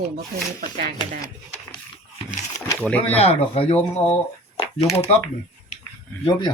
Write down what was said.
บ่เคยมีปากกากระดาษ ตัวเลข มันไม่ยากดอก ก็โยมเอาปั๊บนี่ โยม